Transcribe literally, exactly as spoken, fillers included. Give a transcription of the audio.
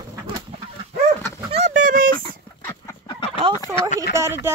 Hi, babies. Oh, sorry, he got a